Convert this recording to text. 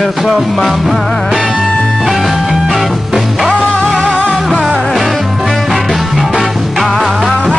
Of my mind. All right.